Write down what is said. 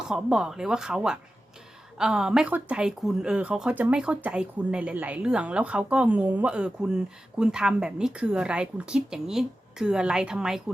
ขอบอกเลยว่าเขาอะ ไม่เข้าใจคุณเออเขาจะไม่เข้าใจคุณในหลาย ๆ เรื่อง แล้วเขาก็งงว่าเออคุณทำแบบนี้คืออะไร คุณคิดอย่างนี้คืออะไรทำไมคุณ